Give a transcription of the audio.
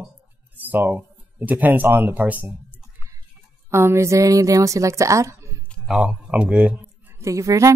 So it depends on the person. Is there anything else you'd like to add? Oh, I'm good. Thank you for your time.